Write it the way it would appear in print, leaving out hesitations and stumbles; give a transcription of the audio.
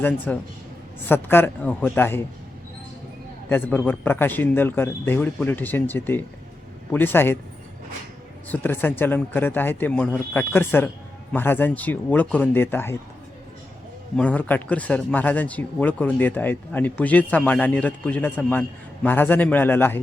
महाराजांचं सत्कार होत आहे. त्याचबरोबर प्रकाश इंदलकर, दहिवडी पोलीस स्टेशनचे ते पोलीस आहेत. सूत्रसंचालन करत आहे ते मनोहर काटकर सर महाराजांची ओळख करून देत आहेत. मनोहर काटकर सर महाराजांची ओळख करून देत आहेत आणि पूजेचा मान आणि रथपूजनाचा मान महाराजांना मिळालेला आहे.